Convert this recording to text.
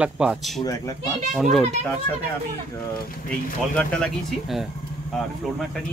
লাখ 5। পুরো 1,05,000 on road. তার সাথে আমি এই অলগার্ডটা লাগিয়েছি। হ্যাঁ। আর ফ্লোর ম্যাটটা নিয়ে।